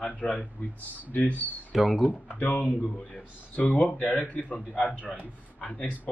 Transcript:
Hard drive with this dongle. Dongle, yes. So we work directly from the hard drive and export.